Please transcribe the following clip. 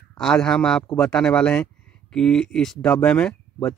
आज हम आपको बताने वाले हैं कि इस डब्बे में।